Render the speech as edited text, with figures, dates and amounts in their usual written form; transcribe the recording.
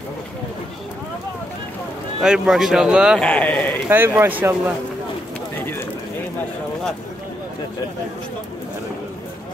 Hay maşallah. Hay maşallah. Ey maşallah.